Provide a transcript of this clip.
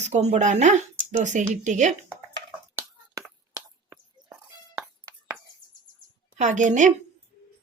ಸ್ಕೊಂಬಿಡೋಣ ದೋಸೆ ಹಿಟ್ಟಿಗೆ. ಹಾಗೇನೆ.